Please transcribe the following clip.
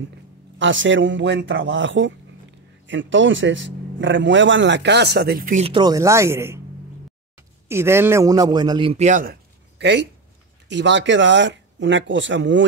hacer un buen trabajo, entonces remuevan la casa del filtro del aire y denle una buena limpiada, ¿ok? Y va a quedar una cosa muy